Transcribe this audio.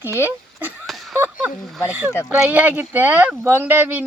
Fry ಆಗಿತ್ತೆ ಬಂಗಡೆ ಮೀನು.